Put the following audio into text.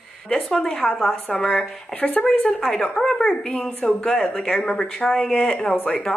This one they had last summer, and for some reason I don't remember it being so good. Like, I remember trying it and I was like, not